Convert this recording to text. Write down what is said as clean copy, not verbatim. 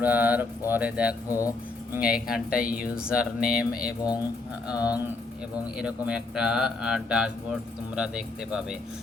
করার পরে দেখো, এখানটায় ইউজার নেম এবং এরকম একটা ড্যাশবোর্ড তোমরা দেখতে পাবে।